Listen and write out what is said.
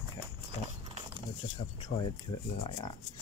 Okay, so we'll just have to try it do it like that.